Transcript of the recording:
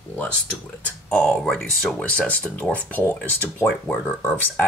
Let's do it. Alrighty, so it says the North Pole is the point where the Earth's